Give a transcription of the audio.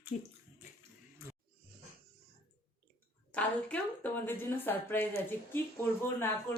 কালকেও তোমাদের জন্য সারপ্রাইজ আছে, কি করব না করব।